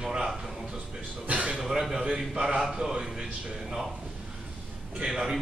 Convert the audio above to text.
Timorato molto spesso, perché dovrebbe aver imparato, invece no, che la